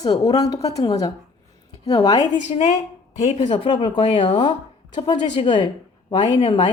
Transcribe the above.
5랑 똑같은 거죠. 그래서 y 대신에 대입해서 풀어볼 거예요. 첫 번째 식을 y는